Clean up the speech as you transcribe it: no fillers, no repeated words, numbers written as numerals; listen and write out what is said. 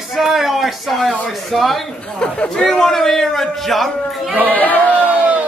Say, I say, I say, do you want to hear a joke? Yeah.